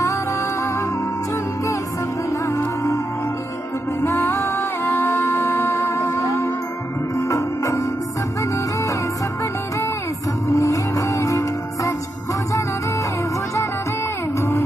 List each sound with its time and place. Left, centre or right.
2.4 s music: left
4.3 s music: left
10.5 s music: left